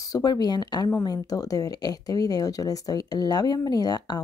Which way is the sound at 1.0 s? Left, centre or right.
Left.